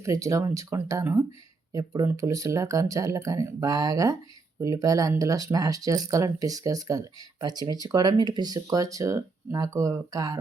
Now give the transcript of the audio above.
ఫ్రిడ్జ్లో ఉంచుకుంటాను. ఎప్పుడు పులుసుల్లో కానీ చారులో కానీ బాగా ఉల్లిపాయలు అందులో స్మాష్ చేసుకోవాలని పిసికేసుకోవాలి. పచ్చిమిర్చి కూడా మీరు పిసుక్కోవచ్చు. నాకు కారం.